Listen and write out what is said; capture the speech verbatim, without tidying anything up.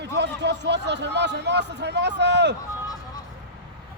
좋았어 좋았어 좋았어. 잘 막았어 잘 막았어 잘 막았어.